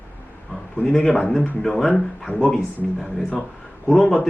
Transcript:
본인에게 맞는 분명한 방법이 있습니다. 그래서 그런 것들.